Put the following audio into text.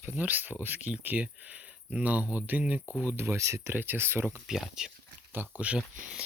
Господарства, оскільки на годиннику 23:45. Так, уже.